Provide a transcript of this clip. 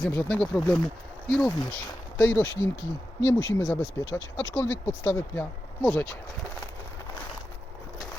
Nią żadnego problemu i również tej roślinki nie musimy zabezpieczać, aczkolwiek podstawę pnia możecie.